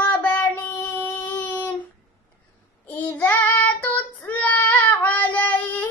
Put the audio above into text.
وبنين إذا تتلى عليه.